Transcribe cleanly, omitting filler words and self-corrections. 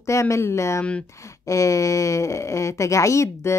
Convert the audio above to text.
بتعمل تجاعيد.